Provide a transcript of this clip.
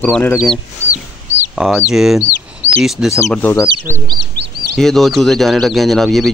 करवाने लगे हैं। आज 30 दिसंबर 2000। ये दो चूज़े जाने लगे हैं जनाब, ये भी।